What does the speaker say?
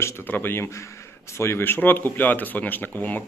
Треба їм соєвий шрот купляти, соняшникову.